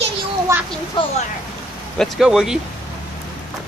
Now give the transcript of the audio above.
Give you a walking tour. Let's go, Woogie.